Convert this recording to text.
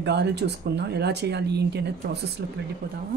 గారెలు చూసుకుందాం, ఎలా చేయాలి ఏంటి అనేది ప్రాసెస్లోకి వెళ్ళిపోదాము.